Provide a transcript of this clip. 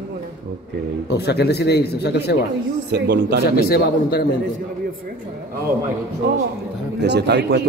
Ok. O sea que él decide irse, o sea que él se va. O sea que Voluntariamente. se va voluntariamente. It's going to be a fair trial. Que si está dispuesto.